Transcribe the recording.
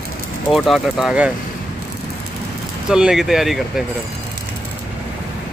और टाटा आ गए, चलने की तैयारी करते हैं फिर।